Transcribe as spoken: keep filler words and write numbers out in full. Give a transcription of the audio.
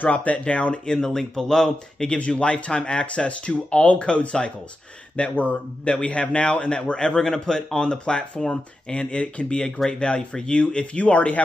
Drop that down in the link below. It gives you lifetime access to all CodeCycles that we're that we have now and that we're ever gonna put on the platform, and it can be a great value for you. If you already have